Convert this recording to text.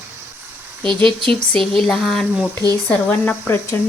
हे जे चिप्स आहे हे लहान मोठे सर्वांना प्रचंड.